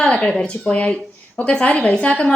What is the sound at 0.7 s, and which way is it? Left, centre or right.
A woman's voice, left.